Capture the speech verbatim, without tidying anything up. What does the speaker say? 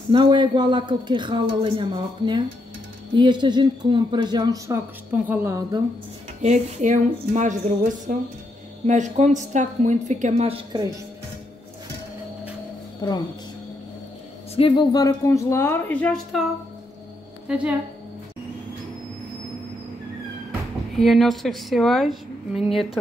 Não é igual àquele que rala ali na máquina. E esta gente compra já uns sacos de pão ralado. É, é um mais grosso, mas quando se está comendo fica mais crespo. Pronto. A seguir vou levar a congelar e já está. Até já. E a nossa receita hoje, minha.